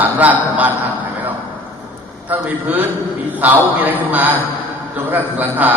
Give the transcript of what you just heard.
านรากของบ้านท่านเห็นไหมเนาะ ท่านมีพื้นมีเสา มีอะไรขึ้นมาจนกระทั่งถึงหลังคา